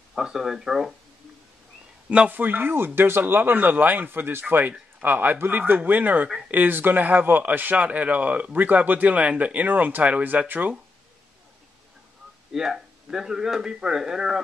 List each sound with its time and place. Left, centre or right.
0.1 s speech: centre
2.0 s speech: centre
2.3 s a man's voice: right
12.5 s speech: centre